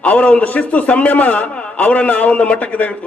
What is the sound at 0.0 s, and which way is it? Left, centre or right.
A man's voice, left.